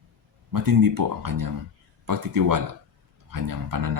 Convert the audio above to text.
Matindi po ang kanyang pagtitiwala, ang kanyang pananalig.